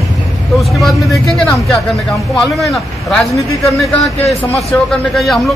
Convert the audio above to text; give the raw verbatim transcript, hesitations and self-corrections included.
तो उसके बाद में देखेंगे ना हम क्या करने का। हमको मालूम है ना, राजनीति करने का कि समाज सेवा करने का, ये हम लोग।